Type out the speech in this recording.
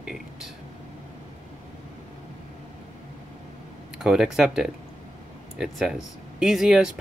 8. Code accepted. It says, easiest